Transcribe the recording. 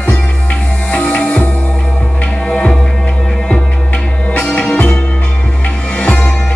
(no speech)